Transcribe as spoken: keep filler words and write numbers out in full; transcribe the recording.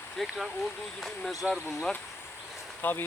Tekrar olduğu gibi mezar bunlar. Tabii.